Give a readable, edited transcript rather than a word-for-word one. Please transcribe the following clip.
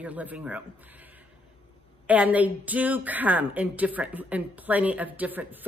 Your living room. And they do come in plenty of different